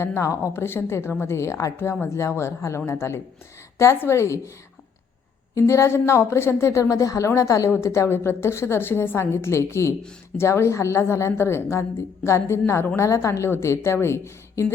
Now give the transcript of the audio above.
यांना ऑपरेशन थिएटरमध्ये आठव्या मजल्यावर हलवण्यात आले. त्याचवेळी इंदिराजींना ऑपरेशन थिएटरमध्ये हलवण्यात आले होते, त्यावेळी प्रत्यक्षदर्शीने सांगितले की ज्यावेळी हल्ला झाल्यानंतर गांधींना रुग्णालयात आणले होते, त्यावेळी.